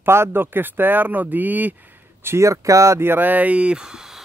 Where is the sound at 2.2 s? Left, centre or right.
Right.